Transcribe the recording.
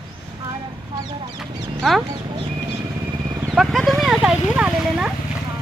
हा, पक्का तुम्ही या साईडनेच आलेले ना?